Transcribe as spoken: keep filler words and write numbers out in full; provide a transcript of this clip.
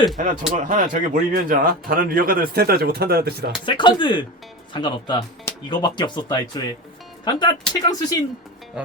하나 저거 하나 저게 뭘 의미하는지 알아? 다른 rear guard를 스탠드하지 못한다는 뜻이다. Second! 상관없다. 이거밖에 없었다 애초에. 간다 최강수신.